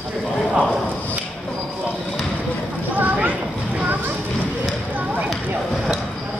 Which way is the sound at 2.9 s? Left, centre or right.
Right.